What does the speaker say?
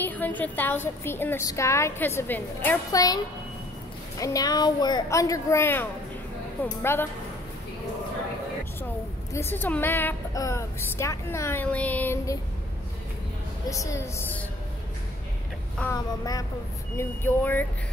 300,000 feet in the sky because of an airplane, and now we're underground. Oh, brother. So this is a map of Staten Island. This is a map of New York.